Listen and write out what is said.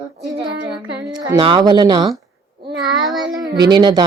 నా వలన వినిన.